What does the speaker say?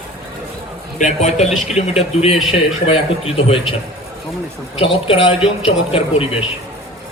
প্রায় 45 কিলোমিটার দূরে এসে সবাই একত্রিত হয়েছেন। চমৎকার আয়োজন, চমৎকার পরিবেশ।